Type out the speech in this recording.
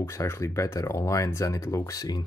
Looks actually better online than it looks in